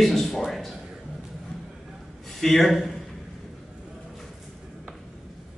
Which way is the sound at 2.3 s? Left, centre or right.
Centre.